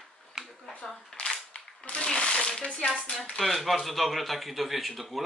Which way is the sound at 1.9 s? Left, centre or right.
Left.